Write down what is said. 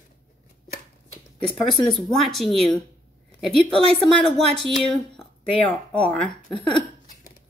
This person is watching you. If you feel like somebody watching you, they are.